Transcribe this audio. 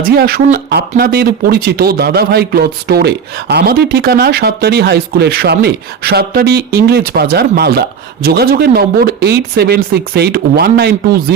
আজই আসুন আপনাদের পরিচিত দাদাভাই ক্লথ স্টোরে। আমাদের ঠিকানা সাতটারি হাই স্কুলের সামনে, সাতটারি ইংরেজ বাজার, মালদা। যোগাযোগের নম্বর 87681920।